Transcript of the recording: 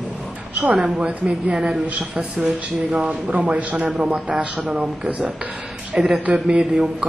Soha nem volt még ilyen erős a feszültség a roma és a nem roma társadalom között. Egyre több médium.